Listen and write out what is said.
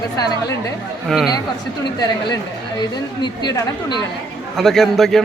സാധനങ്ങളുണ്ട്. പിന്നെ കുറച്ച് തുണിത്തരങ്ങളുണ്ട്. അതായത് നിത്യയിടണ തുണികൾ. അതൊക്കെ എന്തൊക്കെയാണ്?